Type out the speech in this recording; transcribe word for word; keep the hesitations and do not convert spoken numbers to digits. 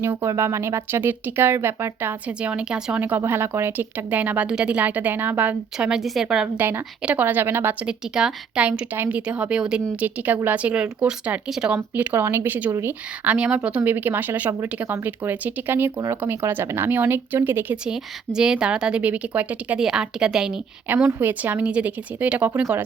করবা, মানে বাচ্চাদের টিকার ব্যাপারটা আছে যে অনেকে আছে অনেক অবহেলা করে, ঠিকঠাক দেয় না, বা দুইটা দিলে আরেকটা দেয় না, বা ছয় মাস দিছে এরপর আর দেয় না, এটা করা যাবে না। বাচ্চাদের টিকা time to time দিতে হবে। ওদের যে টিকাগুলো আছে এগুলোর কোর্সটা আর কি, সেটা কমপ্লিট করা অনেক বেশি জরুরি। আমি আমার প্রথম বেবিকে মাশাআল্লাহ সবগুলো টিকা কমপ্লিট করেছি। টিকা নিয়ে কোনো রকমই করা যাবে না। আমি অনেকজনকে দেখেছি যে তারা তাদের বেবিকে কয়েকটা টিকা দিয়ে আর টিকা দেয়নি, এমন হয়েছে, আমি নিজে দেখেছি। তো এটা কখনোই করা